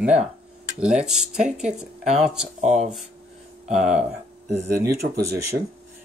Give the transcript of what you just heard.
Now, let's take it out of the neutral position.